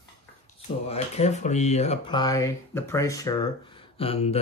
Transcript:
So I carefully apply the pressure and